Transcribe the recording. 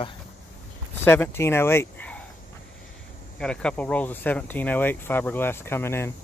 1708. Got a couple rolls of 1708 fiberglass coming in.